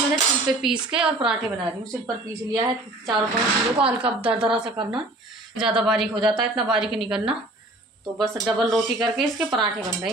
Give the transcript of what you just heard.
मैंने सिल पे पीस के और पराठे बना रही हूँ। सिल पर पीस लिया है चारों पांच चीज़ों को, हल्का दरदरा सा करना, ज़्यादा बारीक हो जाता है, इतना बारीक नहीं करना। तो बस डबल रोटी करके इसके पराठे बन रहे हैं।